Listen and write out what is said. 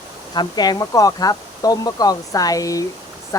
ทำแกงมะกอกครับ ต้มมะกอกใส่